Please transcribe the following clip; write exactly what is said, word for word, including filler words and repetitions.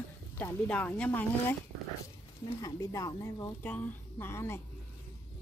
Trái bí đỏ nha mọi người. Mình hái bí đỏ này vô cho nó này.